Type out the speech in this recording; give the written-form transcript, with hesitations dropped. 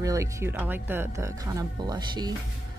Really cute. I like the kind of blushy.